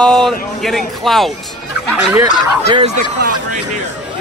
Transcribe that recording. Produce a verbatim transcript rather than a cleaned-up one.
Getting clout. And here, here's the clout right here.